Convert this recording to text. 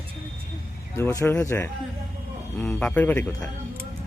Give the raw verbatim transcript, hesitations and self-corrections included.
দু বছর হয়েছে। উম, বাপের বাড়ি কোথায়?